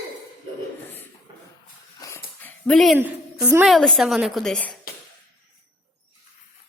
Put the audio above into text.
Блін, змилися вони кудись.